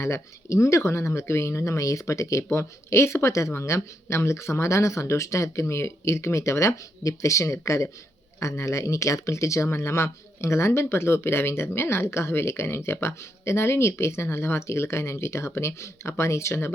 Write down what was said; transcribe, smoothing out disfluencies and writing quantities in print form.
அதனால் இந்த குணம் நம்மளுக்கு வேணும்னு நம்ம ஏசப்பாட்ட கேட்போம். ஏசப்பா தருவாங்க. நம்மளுக்கு சமாதான சந்தோஷம் தான் இருக்குமே தவிர டிப்ரெஷன் இருக்காது. அதனால் இன்றைக்கி அர்ப்பணித்து ஜெபம் பண்ணலாமா? எங்கள் அன்பின் பரலோக பிதாவே, இந்த அருமையான நாளுக்காக வேலைக்காய் நன்றி அப்பா. இந்த நாளில் நீர் பேசின நல்ல வார்த்தைகளுக்காக நன்றி தகப்பனே. அப்பா, நீர் சொன்ன.